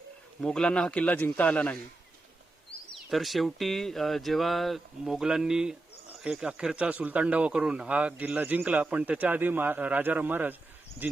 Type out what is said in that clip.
मोगलांना हा किल्ला जिंकता आला नाही. तर शेवटी जेव्हा मोगलांनी एक अखेरचा सुलतान डाव करून हा किल्ला जिंकला, पण त्याच्या आधी राजाराम महाराज.